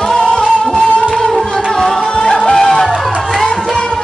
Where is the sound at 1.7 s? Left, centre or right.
Centre.